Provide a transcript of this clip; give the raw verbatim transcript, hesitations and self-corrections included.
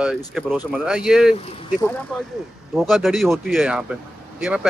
इसके भरोसे मत। ये देखो धोखाधड़ी होती है यहाँ पे, ये मैं।